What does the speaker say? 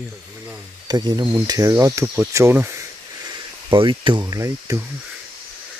Ta chỉ nó muốn theo ở thu bộ châu nó. Bởi tù lấy tù.